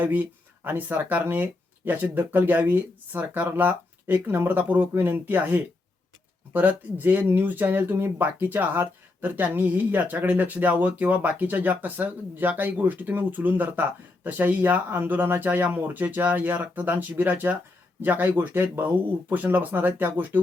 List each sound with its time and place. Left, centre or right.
0.0 s speech: right